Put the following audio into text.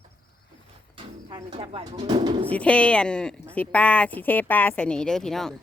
ทางนี้จับไหวบ่ สิเทอันสิป้าสิเทป้าใส่นี่เด้อพี่น้อง